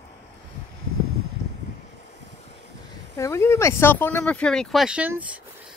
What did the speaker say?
And I'm going to give you my cell phone number if you have any questions.